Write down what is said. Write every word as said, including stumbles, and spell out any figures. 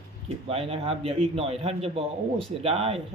เก็บไว้นะครับ เดี๋ยวอีกหน่อยท่านจะบอกโอ้เสียดาย